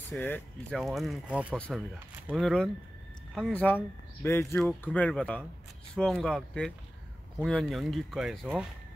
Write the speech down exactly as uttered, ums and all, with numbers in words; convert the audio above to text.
이장원 공학박사입니다. 오늘은 항상 매주 금요일마다 수원과학대 공연연기과에서